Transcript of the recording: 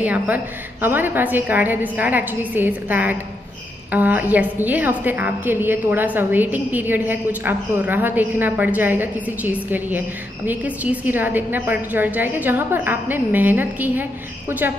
यहाँ पर हमारे पास ये कार्ड है। This card actually says that yes, ये हफ्ते आपके लिए थोड़ा सा वेटिंग पीरियड है, कुछ आपको राह देखना पड़ जाएगा किसी चीज़ के लिए। अब ये किस चीज़ की राह देखना पड़ जाएगा, जहाँ पर आपने मेहनत की है, कुछ।